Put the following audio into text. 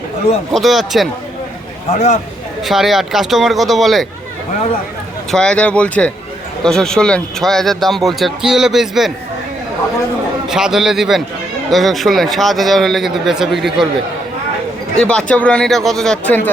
কত যাচ্ছেন? 8.5। কাস্টমার কত বলে? 6000 বলছে। দর্শক শুনলেন, 6000 দাম বলছে। কি হলে বেচবেন? 7 হলে দিবেন। দর্শক শুনলেন, 7000 হলে কিন্তু বেচা বিক্রি করবে। এই বাচ্চা বুড়ানিটা কত যাচ্ছেন?